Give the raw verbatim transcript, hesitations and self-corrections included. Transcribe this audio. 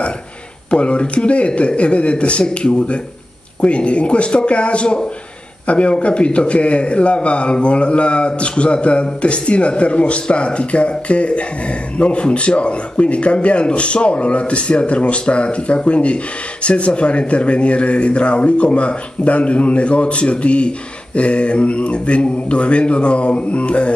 Poi lo richiudete e vedete se chiude. Quindi in questo caso abbiamo capito che la valvola, la, scusate, la testina termostatica che non funziona, quindi cambiando solo la testina termostatica, quindi senza fare intervenire l'idraulico, ma andando in un negozio di, ehm, dove vendono eh,